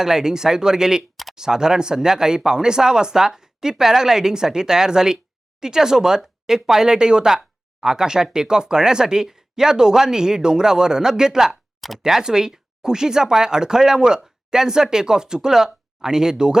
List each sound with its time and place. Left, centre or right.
0.0 s speech: centre
1.1 s a sound: centre
1.4 s speech: centre